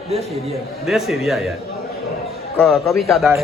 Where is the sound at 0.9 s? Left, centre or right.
Centre.